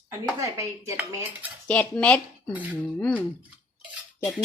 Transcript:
อันนี้ใส่ไป7 เม็ด 7 เม็ด7